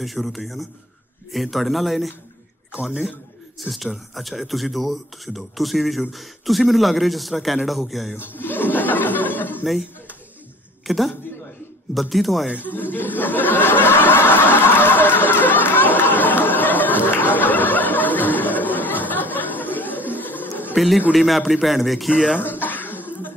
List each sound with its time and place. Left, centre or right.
0.0 s speech: centre
3.5 s speech: centre
8.2 s snicker: left
10.9 s speech: centre
12.4 s speech: right
12.7 s a sound: left
14.8 s chatter: left
16.0 s a sound: left
20.7 s a man's voice: centre
22.1 s speech: centre
22.4 s throat clearing: left